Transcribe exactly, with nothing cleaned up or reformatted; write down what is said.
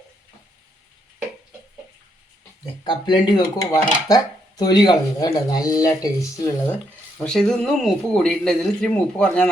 കപ്പലണ്ടി നോക്കൂ, വറുത്ത തൊലി കളഞ്ഞത് കണ്ടോ, നല്ല ടേസ്റ്റിലുള്ളത്. പക്ഷേ ഇതൊന്നും മൂപ്പ് കൂടിയിട്ടുണ്ട്. ഇതിൽ ഇത്തിരി മൂപ്പ് കുറഞ്ഞാൽ.